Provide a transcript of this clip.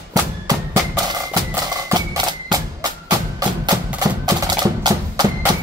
(no speech)